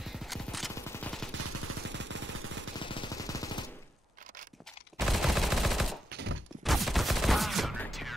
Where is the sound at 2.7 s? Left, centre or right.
Centre.